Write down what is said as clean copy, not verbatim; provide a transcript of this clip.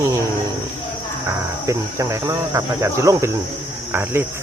เป็นจังไดเนาะครับอาจารย์สิลงเป็น เลข